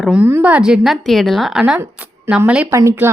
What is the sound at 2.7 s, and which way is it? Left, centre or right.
Speech, right.